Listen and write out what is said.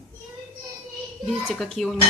Видите, какие у нее